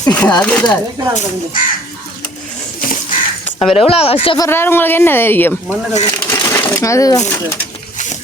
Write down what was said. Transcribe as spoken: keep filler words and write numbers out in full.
அதுதான். அவர் எவ்வளோ கஷ்டப்படுறாரு உங்களுக்கு என்ன தெரியும்? அதுதான்.